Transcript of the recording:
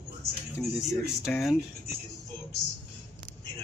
I think this extend.